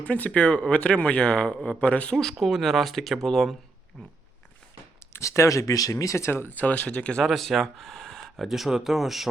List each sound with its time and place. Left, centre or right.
0.0 s speech: left
0.3 s speech: left
2.3 s speech: centre
4.9 s speech: left
6.6 s speech: left
7.2 s speech: centre
8.4 s speech: centre